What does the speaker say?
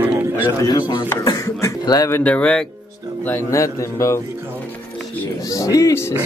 I got the uniform shirt. Live and direct, like nothing, bro. Jesus.